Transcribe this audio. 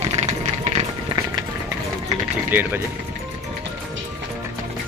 ठीक 1:30 बजे।